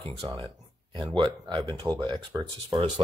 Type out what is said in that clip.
On it, and what I've been told by experts as far as